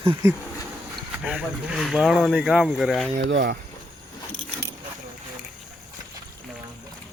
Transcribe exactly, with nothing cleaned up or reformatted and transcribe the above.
ભાણો ની કામ કરે અહીંયા જો આ.